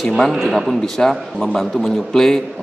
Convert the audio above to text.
Musiman kita pun bisa membantu menyuplai.